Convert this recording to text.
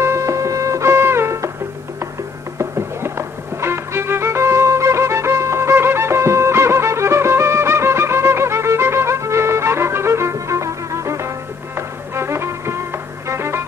(no speech)